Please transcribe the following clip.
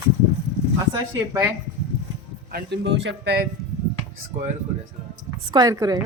असा शेप आहे आणि तुम्ही बघू शकताय. स्क्वेअर करूया सगळं. स्क्वेअर करूया.